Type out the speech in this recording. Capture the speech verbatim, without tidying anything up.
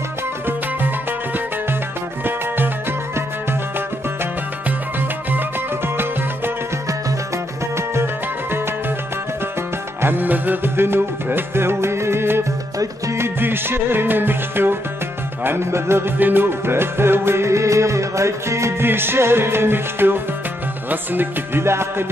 عم ذغدنو فثاويق أكيد شار المكتوب، عم ذغدنو فثاويق أكيد شار المكتوب، غصنك ذي العقل.